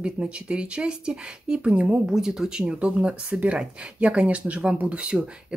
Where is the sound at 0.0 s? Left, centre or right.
Centre.